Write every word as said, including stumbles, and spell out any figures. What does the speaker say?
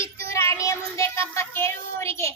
ಕಿತ್ತೂರಾಣಿಯ ಮುಂದೆ ಕಬ್ಬ ಕೇಳುವವರಿಗೆ.